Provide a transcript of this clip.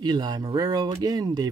Eli Marrero again, David.